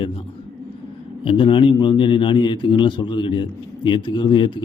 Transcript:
தான். எந்த ஞானியும் உங்களை வந்து என்னை ஞானியை ஏற்றுங்கன்னுலாம் சொல்கிறது கிடையாது. ஏற்றுக்கிறதும்.